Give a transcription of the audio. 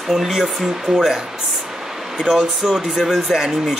Only a few core apps. It also disables the animation.